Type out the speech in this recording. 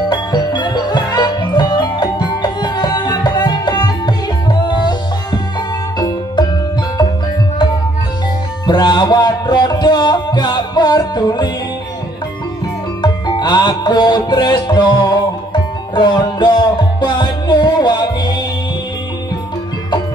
Perawan rondo gak peduli, aku tresno rondo Banyuwangi.